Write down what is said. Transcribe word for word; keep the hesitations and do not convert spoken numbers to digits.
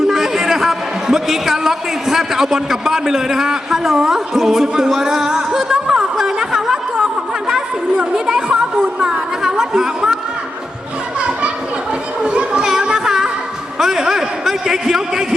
คุณเบนนี่นะครับ เมื่อกี้การล็อกนี่แทบจะเอาบอลกลับบ้านไปเลยนะฮะ ฮัลโหล ทุ่มสุดตัวนะฮะ คือต้องบอกเลยนะคะว่าโกของทางด้านสีเหลืองนี่ได้ข้อมูลมานะคะ ว่าเดี๋ยวว่า แล้วนะคะ เฮ้ยเฮ้ยเฮ้ยเกงเขียวเกงเขียว